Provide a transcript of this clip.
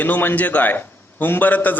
धेनू म्हणजे गाय. हुंबरत.